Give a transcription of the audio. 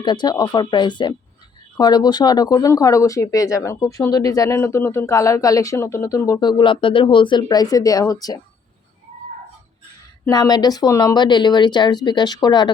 কাছে অফার প্রাইসে। ঘরে বসে অর্ডার করবেন, ঘরে বসেই পেয়ে যাবেন। খুব সুন্দর ডিজাইনের নতুন নতুন কালার কালেকশন, নতুন নতুন বোরকাগুলো আপনাদের হোলসেল প্রাইসে দেওয়া হচ্ছে। নাম, address, phone number, delivery charge bKash করে অর্ডার।